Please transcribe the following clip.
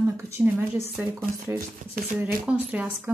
Că cine merge să se reconstruiască.